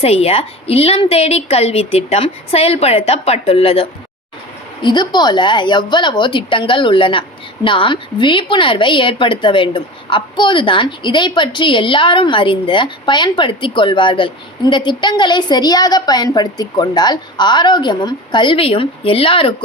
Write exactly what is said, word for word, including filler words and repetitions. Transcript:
செய்ய இல்லம் தேடி கல்வி திட்டம் செயல்படுத்தப்பட்டுள்ளது. இதுபோல எவ்வளவோ திட்டங்கள் உள்ளன. நாம் விழிப்புணர்வை ஏற்படுத்த வேண்டும். அப்போதுதான் இதை பற்றி எல்லாரும் அறிந்து பயன்படுத்திக் கொள்வார்கள். இந்த திட்டங்களை சரியாக பயன்படுத்தி கொண்டால் ஆரோக்கியமும் கல்வியும் எல்லாருக்கும்.